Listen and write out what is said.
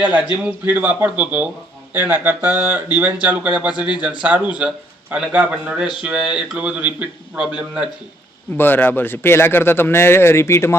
પહેલાં જે હું ફીડ વાપરતો હતો એના કરતાં ડિવાઇન ચાલુ કર્યા પછી રિઝલ્ટ સારું છે અને ગાભણનો રેશિયો એટલો બધો રિપીટ પ્રોબ્લેમ નથી. બરાબર છે. પહેલાં કરતાં તમને રિપીટમાં.